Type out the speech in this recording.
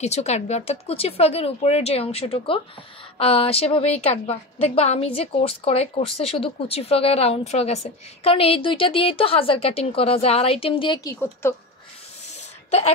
কিছু কাটবে, অর্থাৎ কুচি ফ্রকের উপরের যে অংশটুকু সেভাবেই কাটবা। দেখবা আমি যে কোর্স করাই, কোর্সে শুধু কুচি ফ্রক আর রাউন্ড ফ্রক আছে, কারণ এই দুইটা দিয়েই তো হাজার কাটিং করা যায়, আর আইটেম দিয়ে কি করতো। তো।